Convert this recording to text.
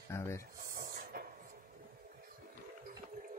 A ver.